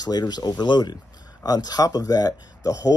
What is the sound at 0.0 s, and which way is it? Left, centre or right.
Speech, left.